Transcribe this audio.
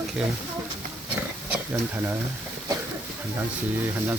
이렇게 연탄을 한 장씩 한 장씩.